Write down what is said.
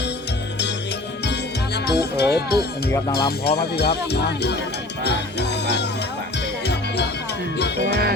ปุ๊เอ๋ยปุ๊อันนี้ครับนางรำพร้อมครับพี่ครับนะ เพราะว่า